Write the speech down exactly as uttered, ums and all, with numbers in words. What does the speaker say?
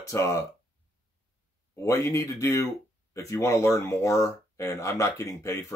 Uh, what you need to do if you want to learn more, and I'm not getting paid for